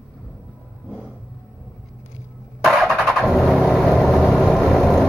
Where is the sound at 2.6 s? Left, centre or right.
Centre.